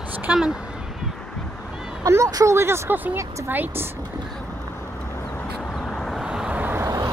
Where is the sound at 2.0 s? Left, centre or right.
Right.